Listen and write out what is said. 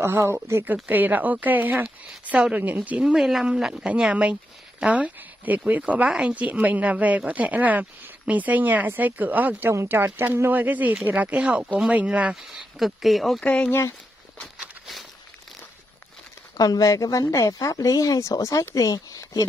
Hậu thì cực kỳ là ok ha, sâu được những 95 lận cả nhà mình. Đó, thì quý cô bác anh chị mình là về có thể là mình xây nhà, xây cửa hoặc trồng trọt chăn nuôi cái gì thì là cái hậu của mình là cực kỳ ok nha. Còn về cái vấn đề pháp lý hay sổ sách gì thì.